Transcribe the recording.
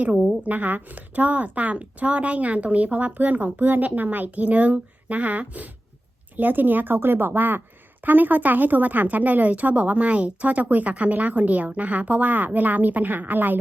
รู้นะคะ ช่อตามช่อได้งานตรงนี้เพราะว่าเพื่อนของเพื่อนแนะนำมาอีกทีนึงนะคะ แล้วทีเนี้ยเขาก็เลยบอกว่า ถ้าไม่เข้าใจให้โทรมาถามฉันได้เลย ช่อบอกว่าไม่ ช่อจะคุยกับคาเมล่าคนเดียวนะคะ เพราะว่าเวลามีปัญหาอะไร